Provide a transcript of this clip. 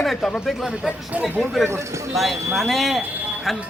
নাই তো, আমরা দেখলামই তো ও ভুল করে করছে। ভাই, মানে আমি।